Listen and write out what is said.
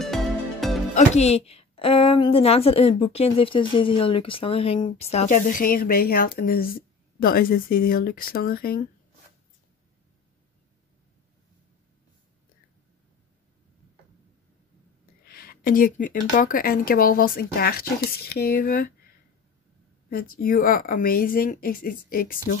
Oké, de naam staat in het boekje en ze heeft dus deze heel leuke slangenring besteld. Ik heb de ring erbij gehaald en dus dat is dus deze heel leuke slangenring. En die ga ik nu inpakken en ik heb alvast een kaartje geschreven. Met You are amazing, XXX nog.